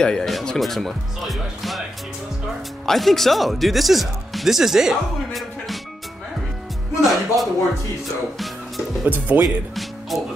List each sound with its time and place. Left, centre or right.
0.0 s speech: centre
2.9 s speech: centre
7.0 s music: centre
9.0 s speech: right
9.4 s speech: centre